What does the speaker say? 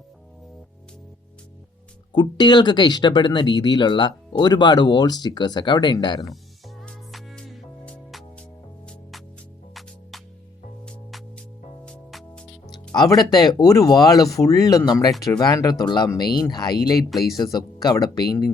കുട്ടികൾക്കൊക്കെ ഇഷ്ടപ്പെടുന്ന രീതിയിലുള്ള ഒരുപാട് വോൾ സ്റ്റിക്കേഴ്സൊക്കെ അവിടെ ഉണ്ടായിരുന്നു. അവിടുത്തെ ഒരു വാള് ഫുള്ള് നമ്മുടെ ട്രിവാൻഡ്രത്തുള്ള main highlight places ഒക്കെ അവിടെ പെയിൻറ്റിങ്.